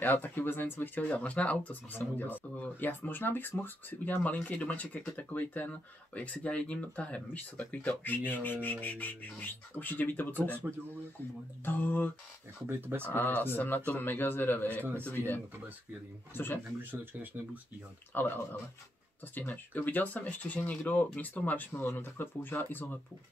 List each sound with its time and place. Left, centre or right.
0.0 s speech: left
11.6 s speech: left
12.6 s speech: right
13.0 s speech: left
16.9 s speech: right
18.1 s speech: left